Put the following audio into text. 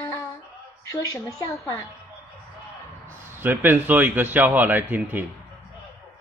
啊，说什么笑话？随便说一个笑话来听听。